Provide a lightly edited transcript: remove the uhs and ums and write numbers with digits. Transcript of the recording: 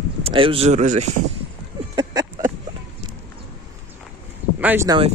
Eu juro, gente. Mas não, é